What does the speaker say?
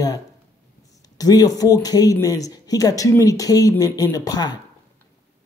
Got 3 or 4 cavemen. He got too many cavemen in the pot.